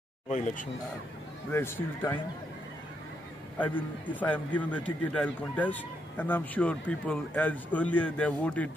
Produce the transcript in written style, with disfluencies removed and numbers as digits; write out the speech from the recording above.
For elections? There is still time. I will, if I am given the ticket, I will contest, and I'm sure people, as earlier they voted.